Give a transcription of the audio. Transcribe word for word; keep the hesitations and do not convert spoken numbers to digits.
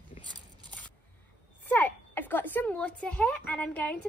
So I've got some water here and I'm going to